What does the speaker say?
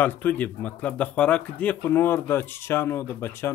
فالتو دي، مطلب د خوراک دي، خو نور د چیچانو د بچیانو.